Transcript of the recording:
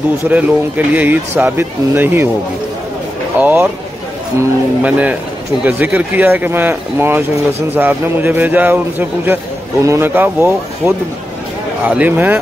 दूसरे लोगों के लिए ईद साबित नहीं होगी। और मैंने चूँकि जिक्र किया है कि मैं मौलाना शमीउल हसन साहब ने मुझे भेजा है और उनसे पूछा, तो उन्होंने कहा वो खुद आलिम हैं।